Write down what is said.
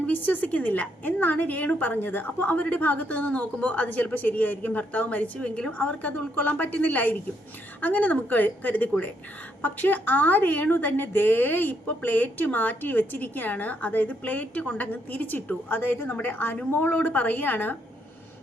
വിശ്വസിക്കുന്നില്ല എന്നാണ് രേണു പറഞ്ഞത്. അപ്പോൾ അവരുടെ ഭാഗത്ത് നിന്ന് നോക്കുമ്പോൾ അത് ചിലപ്പോൾ ശരിയായിരിക്കും. ഭർത്താവ് മരിച്ചുവെങ്കിലും അവർക്കത് ഉൾക്കൊള്ളാൻ പറ്റുന്നില്ലായിരിക്കും. അങ്ങനെ നമുക്ക് കരുതിക്കൂടെ. പക്ഷേ ആ രേണു തന്നെ ദേ ഇപ്പോൾ പ്ലേറ്റ് മാറ്റി വെച്ചിരിക്കുകയാണ്. അതായത് പ്ലേറ്റ് കൊണ്ടങ്ങ് തിരിച്ചിട്ടു. അതായത് നമ്മുടെ അനുമോളോട് പറയുകയാണ്,